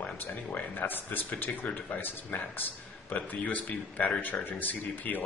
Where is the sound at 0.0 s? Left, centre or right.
Left.